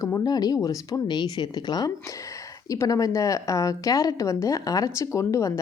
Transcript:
முன்னாடி ஒரு ஸ்பூன் நெய் சேர்த்துக்கலாம். இப்போ நம்ம இந்த கேரட் வந்து அரைச்சி கொண்டு வந்த.